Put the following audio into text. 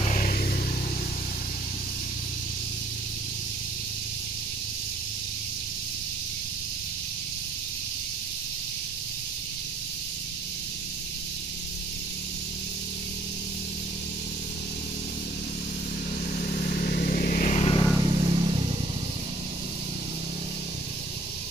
(no speech)